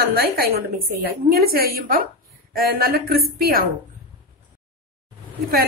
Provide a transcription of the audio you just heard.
നന്നായി കൈ കൊണ്ട് മിക്സ് ചെയ്യുക. ഇങ്ങനെ ചെയ്യുമ്പം നല്ല ക്രിസ്പി ആവും. ഇപ്പൊ.